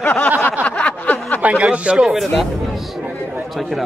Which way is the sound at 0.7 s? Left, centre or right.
Left.